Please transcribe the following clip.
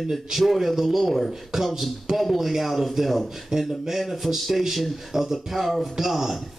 The joy of the Lord comes bubbling out of them, and the manifestation of the power of God.